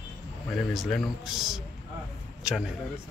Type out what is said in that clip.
My name is Lennox Channel.